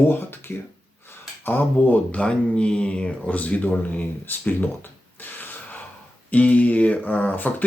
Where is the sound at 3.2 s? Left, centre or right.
Left.